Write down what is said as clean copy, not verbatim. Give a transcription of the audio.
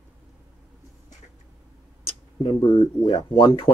Number 120.